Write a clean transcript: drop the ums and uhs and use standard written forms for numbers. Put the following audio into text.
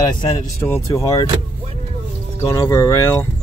I sent it just a little too hard. It's going over a rail.